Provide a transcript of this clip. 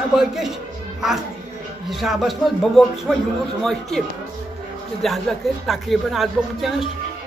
وٲتۍ أسۍ اَتھ حِسابَس منٛز، بہٕ ووتُس وۄنۍ یوٗت وٲنٛسہِ تہِ، تہٕ لہذا کٔرِتھ تقریٖباً آسہٕ بہٕ وٕنکیٚنَس۔